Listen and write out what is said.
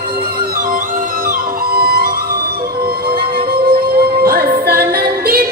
असा नंदी.